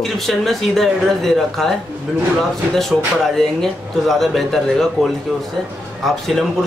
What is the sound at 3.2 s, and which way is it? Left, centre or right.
Speech, centre.